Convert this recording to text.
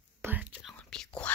But I want to be quiet.